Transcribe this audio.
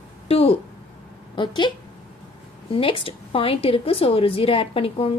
2. Okay, next point இருக்கு. So ஒரு 0 add பண்ணிக்கோங்க.